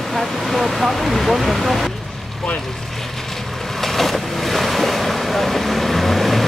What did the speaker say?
Patrick Tunnel, he won the. Morning, ladies and gentlemen.